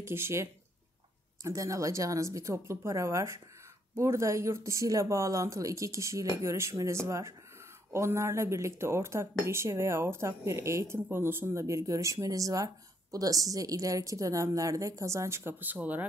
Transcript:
Kişiden alacağınız bir toplu para var. Burada yurt dışıyla bağlantılı iki kişiyle görüşmeniz var. Onlarla birlikte ortak bir işe veya ortak bir eğitim konusunda bir görüşmeniz var. Bu da size ileriki dönemlerde kazanç kapısı olarak.